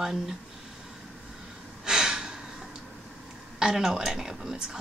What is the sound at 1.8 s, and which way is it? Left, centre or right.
Gasp, centre.